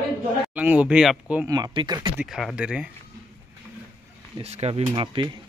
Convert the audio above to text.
पलंग वो भी आपको मापी करके दिखा दे रहे हैं, इसका भी मापी।